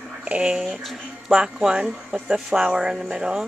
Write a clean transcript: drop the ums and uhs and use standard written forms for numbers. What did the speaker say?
A black one with the flower in the middle.